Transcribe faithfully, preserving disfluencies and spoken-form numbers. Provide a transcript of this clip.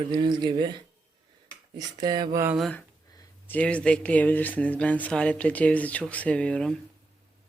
Gördüğünüz gibi isteğe bağlı ceviz de ekleyebilirsiniz. Ben salepte cevizi çok seviyorum.